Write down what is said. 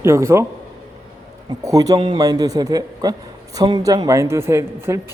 여기서 고정 mindset과 성장 mindset을.